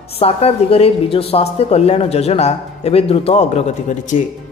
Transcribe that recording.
ସାକାର ଦିଗରେ ବିଜୁ ସ୍ୱାସ୍ଥ୍ୟ କଲ୍ୟାଣ ଯୋଜନା ଏବେ ଦ୍ରୁତ ଅଗ୍ରଗତି କରିଛି।